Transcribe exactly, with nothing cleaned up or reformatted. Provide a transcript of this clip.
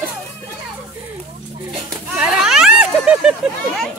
Tara!